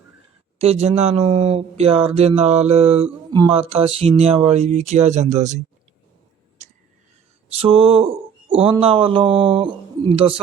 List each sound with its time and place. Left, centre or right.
0.6 s speech: right
7.5 s speech: right